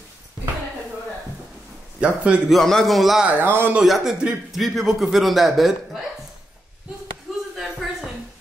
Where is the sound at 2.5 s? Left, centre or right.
Centre.